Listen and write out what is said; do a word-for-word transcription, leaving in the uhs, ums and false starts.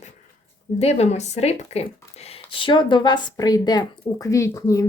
Дивимось, рибки, що до вас прийде у квітні.